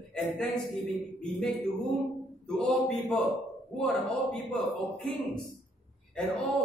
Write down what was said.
And thanksgiving be made to whom? To all people. Who are the all people? For kings and all.